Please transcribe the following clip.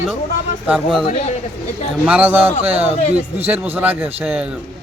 তারপর মারা যাওয়ার 2-4 বছর আগে সে।